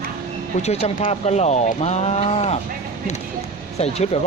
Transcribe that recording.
ผู้ช่วยช่างภาพก็หล่อมาก ใส่ชุดแบบว่า